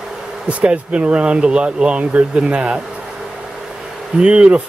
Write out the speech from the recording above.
This guy's been around a lot longer than that. Beautiful.